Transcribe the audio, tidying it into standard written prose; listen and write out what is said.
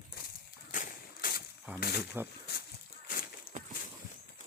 พามาดูครับ